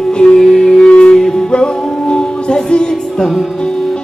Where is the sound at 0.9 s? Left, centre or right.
Left.